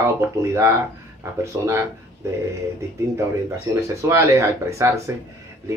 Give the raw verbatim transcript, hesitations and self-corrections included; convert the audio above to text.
Oportunidad a personas de distintas orientaciones sexuales a expresarse.